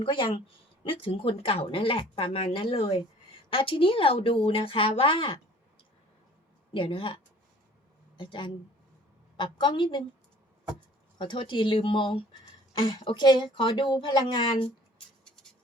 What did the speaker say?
ก็ยังนึกถึงคนเก่านั่นแหละประมาณนั้นเลยอ่ะทีนี้เราดูนะคะว่า เดี๋ยวนะคะ อาจารย์ ปรับกล้องนิดนึง ขอโทษทีลืมมอง อ่ะโอเค ขอดูพลังงาน